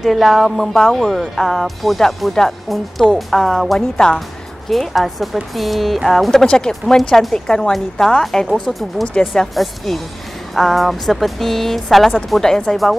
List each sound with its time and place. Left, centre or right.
0.0 s speech: centre
4.6 s speech: centre
6.4 s speech: centre